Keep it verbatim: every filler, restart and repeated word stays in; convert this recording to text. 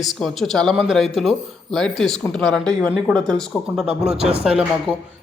తీసుకోవచ్చు. చాలామంది రైతులు లైట్ తీసుకుంటున్నారంటే ఇవన్నీ కూడా తెలుసుకోకుండా డబ్బులు వచ్చేస్తాయిలే మాకు.